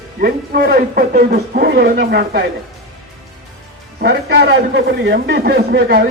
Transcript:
825 ಸ್ಕೂಲ್ಗಳನ್ನ ಮಾಡ್ತಾ ಇದೆ ಸರ್ಕಾರ. ಅದಕ್ಕೊಬ್ಬರು MD ಸೇರಿಸಬೇಕಾದ್ರೆ.